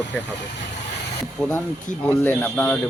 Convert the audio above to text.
করতে হবে। প্রধান কি বললেন আপনারা?